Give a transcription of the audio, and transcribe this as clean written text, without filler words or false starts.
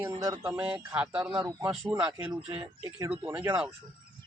અંદર તમે ખાતરના રૂપમાં શું નાખેલું છે એ ખેડૂતોને જણાવશો.